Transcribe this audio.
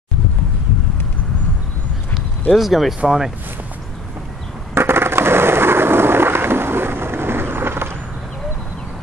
This is gonna be funny.